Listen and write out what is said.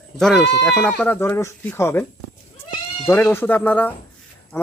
জ্বরের ওষুধ। এখন আপনারা জ্বরের ওষুধ কী খাওয়াবেন? জ্বরের ওষুধ আপনারা।